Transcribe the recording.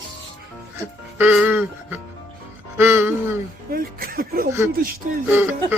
카메라 없는데 시대, 이 새끼야.